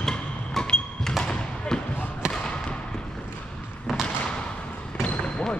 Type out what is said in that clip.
What?